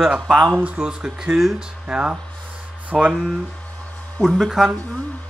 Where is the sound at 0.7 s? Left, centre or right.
Centre.